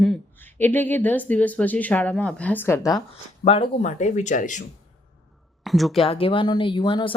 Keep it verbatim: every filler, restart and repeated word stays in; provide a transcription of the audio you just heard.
હું એટલે કે દસ દિવસ પછી શાળામાં અભ્યાસ કરતા બાળકો માટે વિચારીશું. જો કે આગેવાનો અને યુવાનો.